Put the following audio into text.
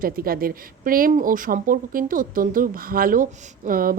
জাতিকাদের প্রেম ও সম্পর্ক কিন্তু অত্যন্ত ভালো।